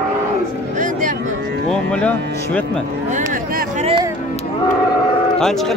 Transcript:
10 deyapman. 10 million shvedmi? Ha, aka, qarang. Qancha?